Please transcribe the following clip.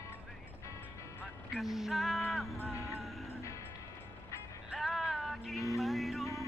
Magkasama, laging mayroong.